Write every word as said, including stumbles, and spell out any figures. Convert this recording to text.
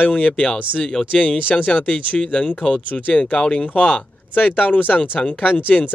也表示，有鉴于乡下地区人口逐渐高龄化，在道路上常看见。